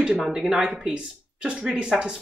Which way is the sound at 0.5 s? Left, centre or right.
Right.